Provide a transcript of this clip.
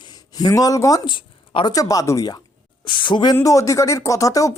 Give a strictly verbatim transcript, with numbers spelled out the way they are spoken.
হিঙ্গলগঞ্জ আর হচ্ছে বাদুড়িয়া। শুভেন্দু অধিকারীর কথাতেও।